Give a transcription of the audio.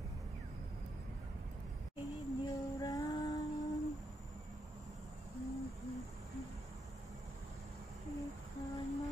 In your arms.